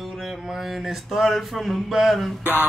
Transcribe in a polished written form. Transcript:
Do that, man. It started from the bottom.